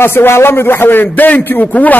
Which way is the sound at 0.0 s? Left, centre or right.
Left.